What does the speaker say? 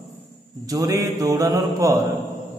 জোরে দৌড়ানোর পর।